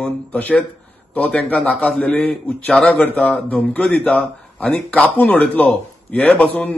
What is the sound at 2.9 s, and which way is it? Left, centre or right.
A man's voice, left.